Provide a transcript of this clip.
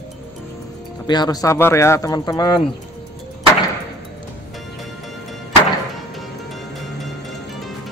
Tapi harus sabar ya teman-teman.